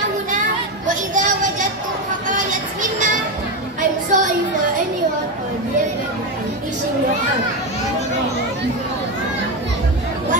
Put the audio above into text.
هنا وإذا وجدتم خطايا منا. I'm sorry for any hurt or behavior that I'm pleasing your heart.